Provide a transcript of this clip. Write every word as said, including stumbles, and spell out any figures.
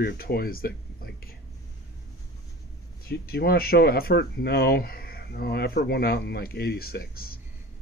Of toys that, like, do you, do you want to show Effort? No. No, Effort went out in like eighty-six.